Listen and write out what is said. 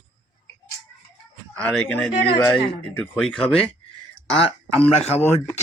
আর এখানে দিদিভাই একটু খই খাবে, আর আমরা খাবো হচ্ছে।